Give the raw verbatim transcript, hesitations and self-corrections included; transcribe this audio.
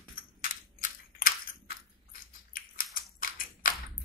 (no speech)